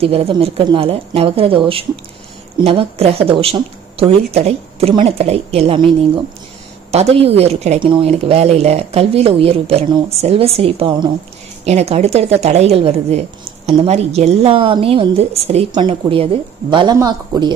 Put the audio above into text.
விரதம் இருக்கிறதுனால நவகிரக தோஷம், தொழில் தடை, திருமண தடை எல்லாமே நீங்கும். பதவி உயர்வு கிடைக்கணும், எனக்கு வேலையில் கல்வியில் உயர்வு பெறணும், செல்வ செழிப்பாகணும், எனக்கு அடுத்தடுத்த தடைகள் வருது, அந்த மாதிரி எல்லாமே வந்து சரி பண்ணக்கூடியது, வளமாக்கக்கூடியது.